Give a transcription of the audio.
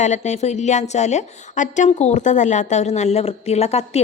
Palette knife ഇല്ലയെന്ന് വെച്ചാൽ അറ്റം കൂർത്തതല്ലാത്ത ഒരു നല്ല വൃത്തിയുള്ള കത്തി.